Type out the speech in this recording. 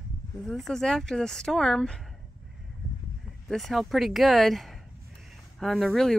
This is after the storm. This held pretty good on the really,